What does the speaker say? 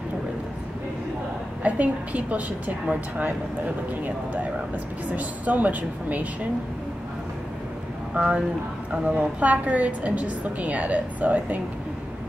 I think people should take more time when they're looking at the dioramas because there's so much information on the little placards and just looking at it. So I think